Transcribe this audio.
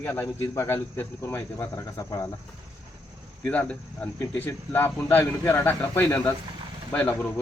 गेला, म्हणजे बघायला त्यासनी पण माहिती आहे म्हातारा कसा पळाला. ते झालं. आणि पिंटे शेटला आपण डावीनं फेरा टाकला पहिल्यांदाच बैलाबरोबर.